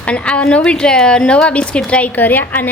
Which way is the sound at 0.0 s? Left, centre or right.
Left.